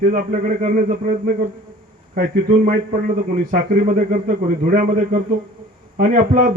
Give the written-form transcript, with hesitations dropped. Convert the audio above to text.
तेच आपल्याकडे करण्याचा प्रयत्न करतो. काही तिथून माहीत पडलं तर कोणी साक्रीमध्ये करतं, कोणी धुळ्यामध्ये करतो आणि आपला.